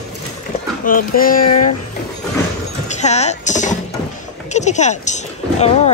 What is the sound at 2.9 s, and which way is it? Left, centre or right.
Speech, left.